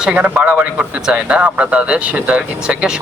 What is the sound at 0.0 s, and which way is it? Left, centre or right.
A man's voice, centre.